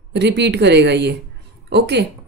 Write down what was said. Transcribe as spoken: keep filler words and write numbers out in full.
Repeat करेगा ये। Okay.